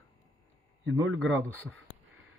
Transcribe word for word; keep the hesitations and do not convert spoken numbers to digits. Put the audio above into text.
И ноль градусов.